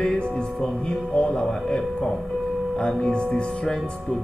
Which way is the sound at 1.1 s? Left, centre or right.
Centre.